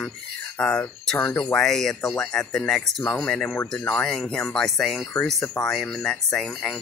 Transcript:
turned away at the next moment and were denying him by saying crucify him in that same